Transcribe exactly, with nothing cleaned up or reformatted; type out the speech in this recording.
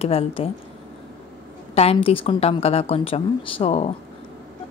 వెళ్తే టైం తీసుకుంటాం కదా కొంచెం. సో.